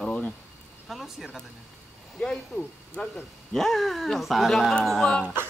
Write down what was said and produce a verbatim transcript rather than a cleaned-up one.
Rollnya. Kan lu sir katanya. Dia itu, Blanker. Ya, salah.